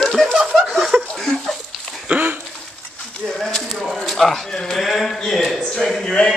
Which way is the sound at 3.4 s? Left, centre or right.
Centre.